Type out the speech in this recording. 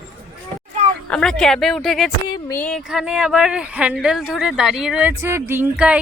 আমরা ক্যাবে উঠে গেছি, মেয়ে এখানে আবার হ্যান্ডেল ধরে দাঁড়িয়ে রয়েছে, ডিঙ্কা।